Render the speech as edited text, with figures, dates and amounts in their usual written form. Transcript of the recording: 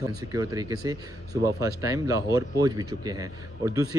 Secure तरीके से सुबह फर्स्ट टाइम लाहौर पहुंच भी चुके हैं। और दूसरी।